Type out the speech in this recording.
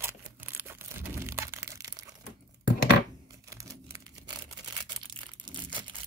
(no speech)